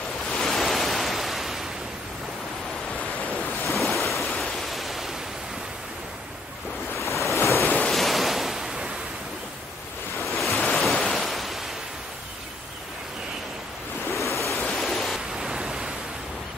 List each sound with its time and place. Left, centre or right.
0.3 s waves: centre
3.3 s waves: centre
4.1 s pink noise: centre
7.0 s waves: left
7.9 s waves: centre
10.3 s waves: centre
14.1 s waves: left
14.6 s a sound: centre
15.3 s a sound: centre